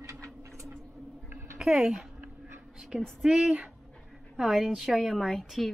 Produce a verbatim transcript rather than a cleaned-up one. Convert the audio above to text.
Okay, as you can see, oh, I didn't show you my T V.